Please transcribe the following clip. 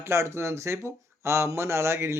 మాట్లాడుతున్నంతసేపు ఆ అమ్మను అలాగే.